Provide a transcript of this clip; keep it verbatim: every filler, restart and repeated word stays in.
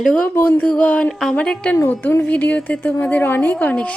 Hello বন্ধুগণ, আমার একটা নতুন ভিডিওতে তোমাদের অনেক অনেক।